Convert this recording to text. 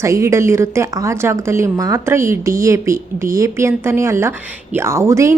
ಸೈಡಲ್ಲಿರುತ್ತೆ. ಆ ಜಾಗದಲ್ಲಿ ಮಾತ್ರ ಈ DAP ಅಂತಲೇ ಅಲ್ಲ, ಯಾವುದೇ.